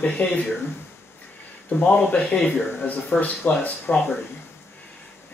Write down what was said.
Behavior, to model behavior as a first-class property.